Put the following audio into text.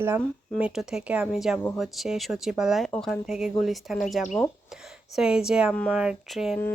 Metro থেকে আমি যাব হচ্ছে সচিবালয়, ওখান থেকে গুলিস্তানে যাব। সো এই যে আমার ট্রেন।